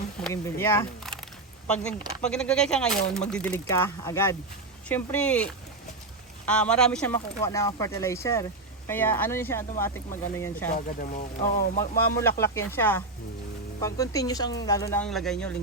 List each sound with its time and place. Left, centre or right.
0.2 s speech: centre
10.8 s speech: left
11.8 s speech: centre